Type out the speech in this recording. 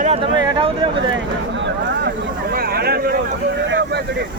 તમે હેઠા ઉતરો બધા.